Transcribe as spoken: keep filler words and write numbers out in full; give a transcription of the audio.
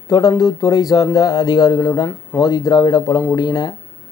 தொடர்ந்து துறை சார்ந்த அதிகாரிகளுடன் ஆதி திராவிட பழங்குடியின.